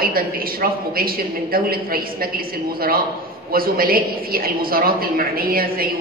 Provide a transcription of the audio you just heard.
أيضا بإشراف مباشر من دولة رئيس مجلس الوزراء وزملائي في الوزارات المعنية زي.